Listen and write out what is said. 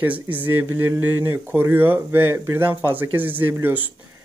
Kez izleyebilirliğini koruyor ve birden fazla kez izleyebiliyorsun.